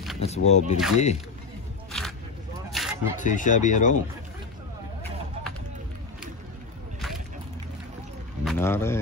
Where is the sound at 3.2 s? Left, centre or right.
Left.